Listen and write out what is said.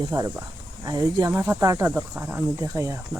পারবা। আর এই যে আমার পাতাটা দরকার, আমি দেখাই আপনার।